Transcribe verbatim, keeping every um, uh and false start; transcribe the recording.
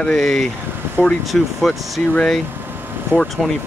Got a forty-two foot Sea Ray four twenty.